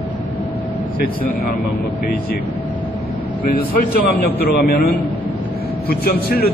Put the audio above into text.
세팅하는 방법, basic. 그래서 설정 압력 들어가면은 9.7로.